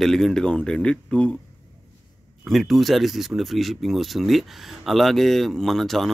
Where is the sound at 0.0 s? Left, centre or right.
Centre.